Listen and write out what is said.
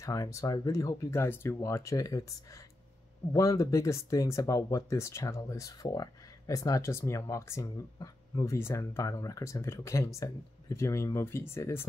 Time. So I really hope you guys do watch it. It's one of the biggest things about what this channel is for. It's not just me unboxing movies and vinyl records and video games and reviewing movies. It is.